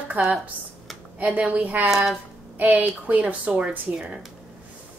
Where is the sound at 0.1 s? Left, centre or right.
Right.